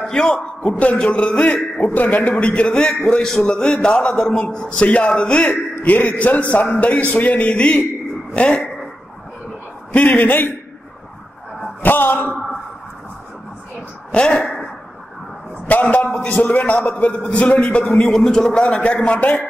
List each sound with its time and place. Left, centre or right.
0.0 s a man's voice: centre
9.9 s a man's voice: left
11.8 s a man's voice: left
14.1 s a man's voice: left
14.4 s a sound: centre
15.6 s a man's voice: left
16.3 s a man's voice: left
18.0 s a man's voice: centre